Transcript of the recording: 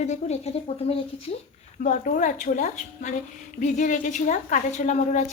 দেখুন, এখানে প্রথমে রেখেছি মটর আর ছোলা, মানে ভিজিয়ে রেখেছিলাম, কাঁচা ছোলা মটর আছে।